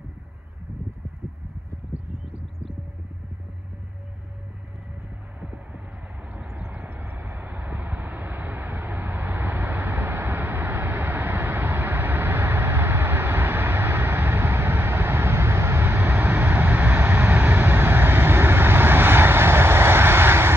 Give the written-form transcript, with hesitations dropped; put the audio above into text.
(no speech)